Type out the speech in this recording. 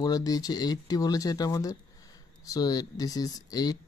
বলে দিয়েছে 80 বলেছে এটা আমাদের। So this is 8।